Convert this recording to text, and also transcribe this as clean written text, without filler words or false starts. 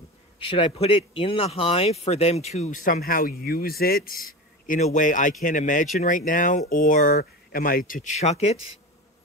Should I put it in the hive for them to somehow use it in a way I can't imagine right now, or am I to chuck it?